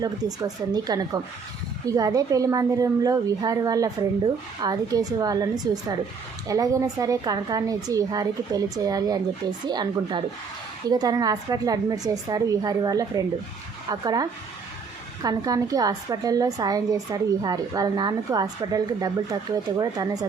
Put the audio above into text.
తీసుకొస్తుంది కనకం. ఇక అదే పెళ్లి మందిరంలో విహారి వాళ్ళ ఫ్రెండు ఆదికేశవ వాళ్ళని చూస్తాడు. ఎలాగైనా సరే కనకాన్ని ఇచ్చి విహారికి పెళ్లి చేయాలి అని చెప్పేసి అనుకుంటాడు. ఇక తనను హాస్పిటల్ అడ్మిట్ చేస్తాడు విహారి వాళ్ళ ఫ్రెండ్. అక్కడ కనకానికి హాస్పిటల్లో సాయం చేస్తాడు విహారి. వాళ్ళ నాన్నకు హాస్పిటల్కి డబ్బులు తక్కువైతే కూడా తనే.